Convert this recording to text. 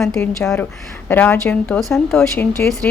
అనుమతించారు. రాజెంతో సంతోషించి శ్రీ.